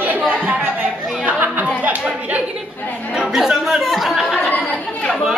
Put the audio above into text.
Gak bisa, Mas.